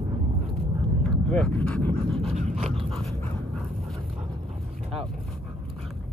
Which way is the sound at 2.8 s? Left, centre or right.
Centre.